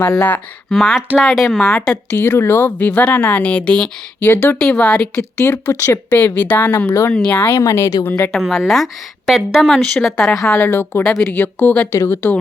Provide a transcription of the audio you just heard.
వల్ల మాట్లాడే మాట తీరులో వివరణ అనేది, ఎదుటి వారికి తీర్పు చెప్పే విధానంలో న్యాయం అనేది ఉండటం వల్ల పెద్ద మనుషుల తరహాలలో కూడా వీరు ఎక్కువగా తిరుగుతూ.